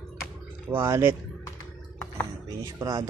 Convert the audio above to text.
Wallet. Ayan, finished product.